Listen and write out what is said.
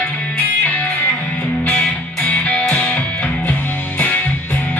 (no speech)